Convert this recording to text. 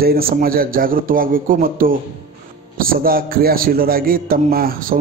ಜೈನ ಸಮಾಜ ಜಾಗೃತವಾಗಬೇಕು ಮತ್ತು ಸದಾ ಕ್ರಿಯಾಶೀಲರಾಗಿ ತಮ್ಮ.